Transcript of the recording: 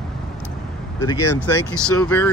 But again, thank you so very